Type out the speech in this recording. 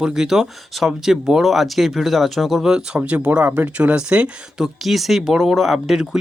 সম্পর্কিত সবচেয়ে বড় আজকে এই ভিডিওতে আলোচনা করব। সবচেয়ে বড় আপডেট চলে আসছে, তো কী সেই বড় বড় আপডেটগুলি?